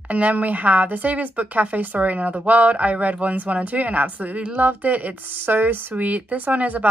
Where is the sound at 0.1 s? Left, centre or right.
Right.